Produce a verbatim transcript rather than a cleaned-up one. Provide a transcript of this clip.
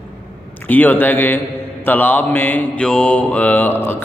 ये होता है कि तालाब में जो।